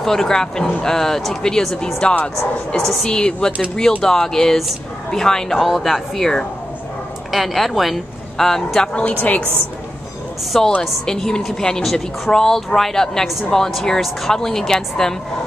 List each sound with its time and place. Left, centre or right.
0.0 s speech: centre
2.0 s a woman's voice: left
2.7 s speech: centre
3.1 s a woman's voice: centre
5.7 s a woman's voice: centre
8.9 s a woman's voice: left
10.8 s speech: centre